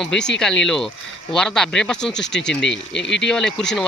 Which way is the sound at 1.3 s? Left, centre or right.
Centre.